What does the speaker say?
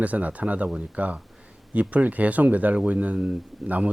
에서 나타나다 보니까 잎을 계속 매달고 있는 나무.